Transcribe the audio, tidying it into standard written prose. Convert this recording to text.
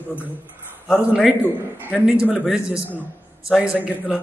Programme. ఆ రోజు night 10 నుంచి మళ్ళీ భజన చేసుకున్నాం. సాయి సంకీర్తన.